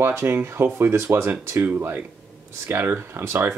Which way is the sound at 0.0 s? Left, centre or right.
Right.